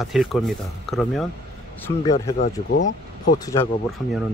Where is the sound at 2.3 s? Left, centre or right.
Left.